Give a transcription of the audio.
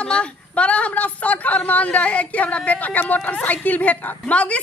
बड़ा हमरा शौक अरमान रहे कि हमरा बेटा के मोटरसाइकिल भेटत। मौगी।